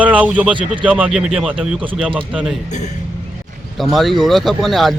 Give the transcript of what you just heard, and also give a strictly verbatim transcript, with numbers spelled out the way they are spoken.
આવવું જો, બસ એટલું જ કહેવા માગીએ મીડિયા માધ્યમ, એવું કશું કહેવા માગતા નહીં. તમારી ઓળખ આપો અને આજ.